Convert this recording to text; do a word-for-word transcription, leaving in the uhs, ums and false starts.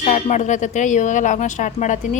Start ಮಾಡಿದ್ರೆ ಅಂತೇಳಿ ಇವಾಗ ಲಾಗ್ನ ಸ್ಟಾರ್ಟ್ ಮಾಡತ್ತೀನಿ.